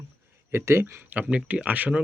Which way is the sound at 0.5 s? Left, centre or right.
Right.